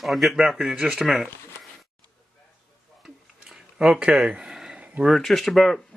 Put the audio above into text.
I'll get back with you in just a minute. Okay, we're just about